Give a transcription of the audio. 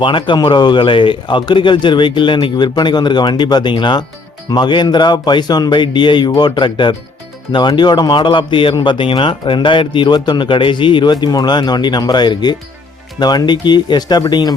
வணக்கம் உறவுகளே. அக்ரிகல்ச்சர் வெஹிக்கிளில் இன்றைக்கி விற்பனைக்கு வந்திருக்க வண்டி பார்த்தீங்கன்னா Mahindra bison by DI யுவோ tractor. இந்த வண்டியோட model of the இயர்னு பார்த்தீங்கன்னா 2021 கடைசி 23 தான் இந்த வண்டி நம்பர் ஆயிருக்கு. இந்த வண்டிக்கு எக்ஸ்ட்ரா ஃபிட்டிங்னு.